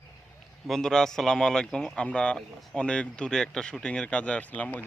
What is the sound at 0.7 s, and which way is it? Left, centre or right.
A man's voice, centre.